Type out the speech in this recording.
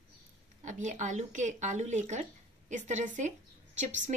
अब ये आलू लेकर इस तरह से चिप्स में।